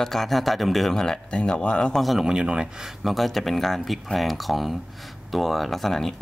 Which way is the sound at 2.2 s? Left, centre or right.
Centre.